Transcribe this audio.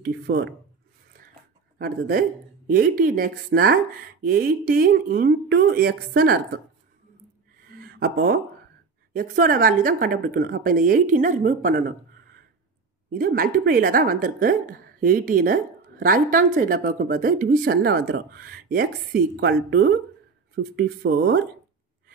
54. அடுத்தது 18xனா 18 இன்ட்டு எக்ஸ்ன்னு அர்த்தம். அப்போது எக்ஸோட வேல்யூ தான் கண்டுபிடிக்கணும். அப்போ இந்த 18ஐ ரிமூவ் பண்ணணும். இது மல்டிப்ளையில் தான் வந்திருக்கு. 18 ரைட் ஹேண்ட் சைடில் பார்க்கும்போது டிவிஷனில் வந்துடும். X equal to 54.